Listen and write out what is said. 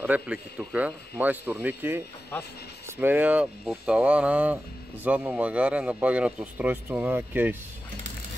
Реплики тук. Майстор Ники сменя бутала на задно магаре на багеното устройство на кейс.